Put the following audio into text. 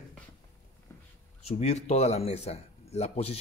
Subir toda la mesa. La posición.